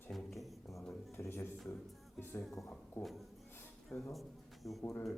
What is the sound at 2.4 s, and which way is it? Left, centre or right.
Speech, centre.